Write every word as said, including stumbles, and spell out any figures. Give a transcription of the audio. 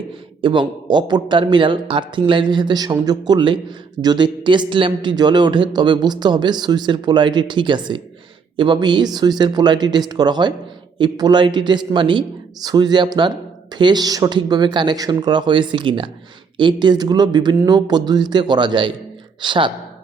এবং অপর terminal earthing লাইনের সাথে সংযোগ করলে যদি টেস্ট ল্যাম্পটি জ্বলে ওঠে, তবে বুঝতে হবে সুইচের পোলারিটি ঠিক আছে। এভাবেই সুইচের পোলারিটি টেস্ট করা হয়। এই পোলারিটি টেস্ট মানেই সুইচে আপনার ফেস সঠিকভাবে কানেকশন করা হয়েছে কি না। এই টেস্টগুলো বিভিন্ন পদ্ধতিতে করা যায়। সাত।